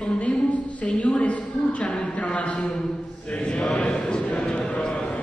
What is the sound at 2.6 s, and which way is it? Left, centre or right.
Speech, centre.